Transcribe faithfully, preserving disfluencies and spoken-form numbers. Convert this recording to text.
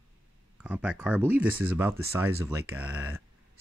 Compact car. I believe this is about the size of like a